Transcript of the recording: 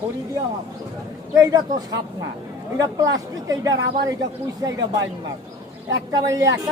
খড়ি দিয়া মারতো। তো এইটা তো সাপ না, এটা প্লাস্টিক, এইটা রাবার, এইটা কুইসা, এইটা বাইন মাছ। একটা বাইলে একটা।